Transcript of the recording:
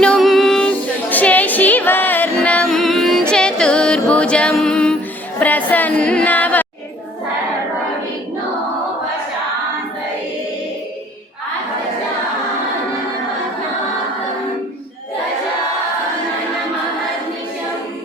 శశివర్ణం చతుర్భుజం ప్రసన్న.